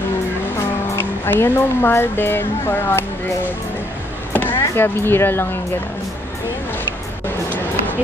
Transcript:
Ayan o, mahal din. 400. Kaya bihira lang yung gano'n.